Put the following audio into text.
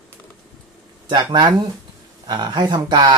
จากนั้น ให้ทำกา